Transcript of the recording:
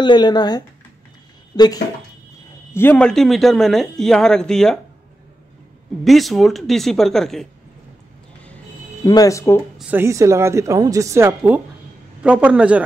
ले लेना है। देखिए ये मल्टीमीटर मैंने यहाँ रख दिया 20 वोल्ट डीसी पर करके। मैं इसको सही से लगा देता हूँ जिससे आपको प्रॉपर नज़र।